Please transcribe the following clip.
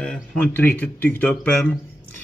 Har inte riktigt dykt upp än.